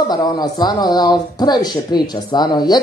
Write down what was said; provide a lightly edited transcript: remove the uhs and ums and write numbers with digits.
Dobar ono, stvarno, ali previše priča, stvarno.